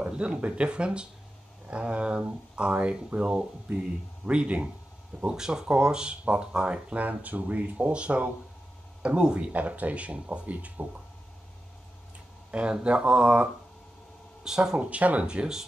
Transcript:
A little bit different. I will be reading the books, of course, but I plan to read also a movie adaptation of each book. And there are several challenges.